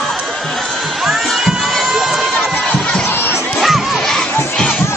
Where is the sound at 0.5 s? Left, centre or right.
Centre.